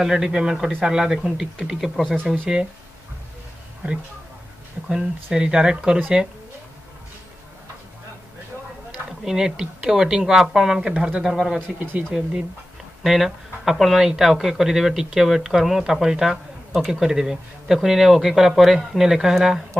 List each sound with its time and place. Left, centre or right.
0.0 s a man's voice: centre
4.8 s a man's voice: centre
9.2 s a man's voice: centre
11.2 s speech: centre
11.8 s speech: right
13.0 s a man's voice: centre